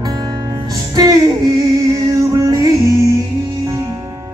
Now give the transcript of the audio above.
Still believe.